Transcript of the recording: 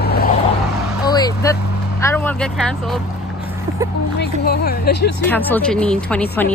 Oh wait, that I don't want to get canceled. Oh my god. Cancel Janine 2020.